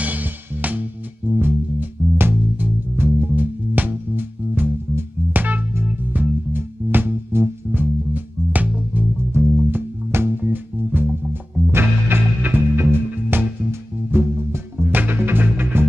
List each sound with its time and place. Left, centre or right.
0.0 s music: right
9.1 s music: right
13.1 s music: right
13.7 s music: right